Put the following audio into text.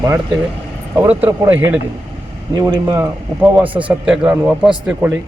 ಮಾಡ್ತೇವೆ. ಅವರ ಹತ್ರ ಕೂಡ ಹೇಳಿದ್ದೀನಿ, ನೀವು ನಿಮ್ಮ ಉಪವಾಸ ಸತ್ಯಾಗ್ರಹವನ್ನು ವಾಪಸ್ ತಗೊಳ್ಳಿ.